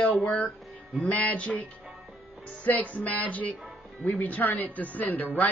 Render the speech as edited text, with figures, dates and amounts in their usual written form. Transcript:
Work, magic, sex magic, we return it to sender.